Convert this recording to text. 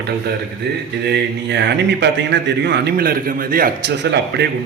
Hotel தான் இருக்குது. இது நீங்கள் அனிமி பார்த்தீங்கன்னா தெரியும், அனிமியில் இருக்க மாதிரி அச்சசல் அப்படியே கொண்டு.